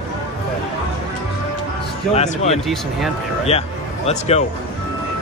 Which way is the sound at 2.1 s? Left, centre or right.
Left.